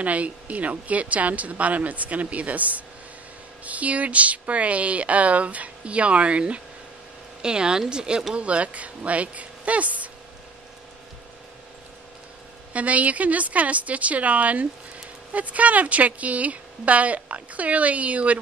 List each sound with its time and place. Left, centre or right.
0.0 s speech: right
7.4 s speech: centre
8.4 s speech: right
12.7 s speech: right